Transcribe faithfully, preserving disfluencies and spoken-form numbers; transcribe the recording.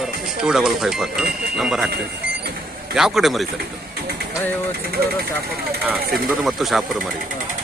Two double five four number ಹಾಕ್ತೀನಿ. ಯಾವ ಕಡೆ ಮರಿ ಸರ್ ಇದು? ಇವು ಸಿಂಧೂರು, ಶಾಪುರ್. ಹಾಂ, ಸಿಂಧೂರು ಮತ್ತು ಶಾಪುರ ಮರಿ.